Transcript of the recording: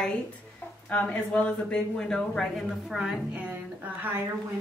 As well as a big window right in the front and a higher window.